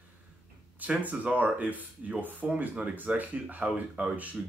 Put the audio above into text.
Chances are, if your form is not exactly how it should